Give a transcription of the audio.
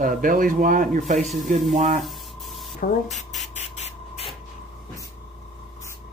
Belly's white and your face is good and white. Pearl.